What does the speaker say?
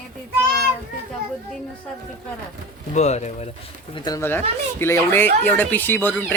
तिच्या बुद्धीनुसार ती करा. बरं बरं. तर मित्रांनो बघा, तिला एवढे एवढ्या पिशवी भरून.